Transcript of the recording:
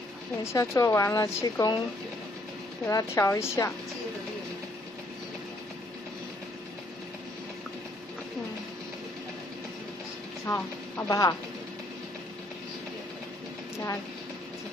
等一下做完了，气功给它调一下。好，好不好？来。